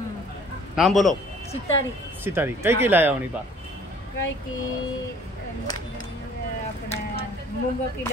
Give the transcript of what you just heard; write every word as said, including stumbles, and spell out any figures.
नाम बोलो। सितारी। सितारी। कई कई लाया होनी बार? कई की अपने मूंगो की।